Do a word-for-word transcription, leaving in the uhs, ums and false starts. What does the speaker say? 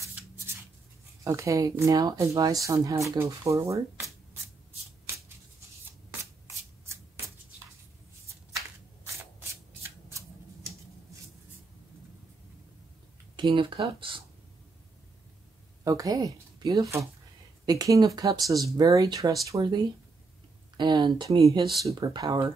Okay, now advice on how to go forward. King of Cups. Okay, beautiful. The King of Cups is very trustworthy, and to me, his superpower.